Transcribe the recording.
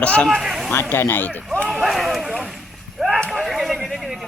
തടസ്സം മാറ്റാനായത്.